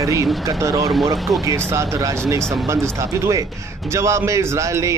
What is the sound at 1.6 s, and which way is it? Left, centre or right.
Speech, right.